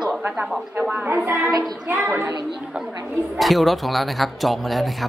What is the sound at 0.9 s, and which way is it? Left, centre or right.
Speech, right.